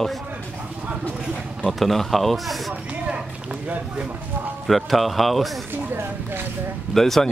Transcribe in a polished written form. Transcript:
Nocturnal house, reptile house. This one.